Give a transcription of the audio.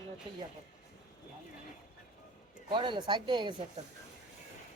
ইয়া কর। করে সাইড দিয়ে গেছে একটা।